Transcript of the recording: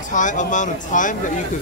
Amount of time that you could.